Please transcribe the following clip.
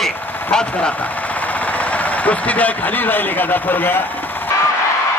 बास करा आता. कुस्ती काय खाली जाईल एखादा पोरगा.